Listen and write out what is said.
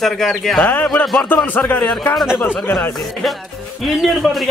सरकार के। ए बुढा, वर्तमान सरकार यार, कहाँबाट नेपाल सरकार आयो फेरि? इन्डियन पत्रिका।